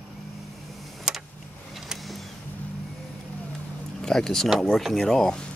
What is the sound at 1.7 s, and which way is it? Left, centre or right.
Vehicle, centre.